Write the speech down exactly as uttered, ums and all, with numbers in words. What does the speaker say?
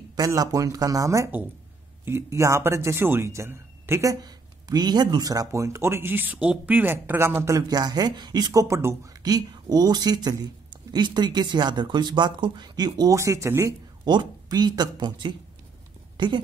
पहला पॉइंट का नाम है ओ, यहां पर जैसे ओरिजिन है, ठीक है। P है दूसरा पॉइंट, और इस ओपी वेक्टर का मतलब क्या है, इसको पढ़ो कि ओ से चले, इस तरीके से याद रखो इस बात को कि ओ से चले और P तक पहुंचे, ठीक है।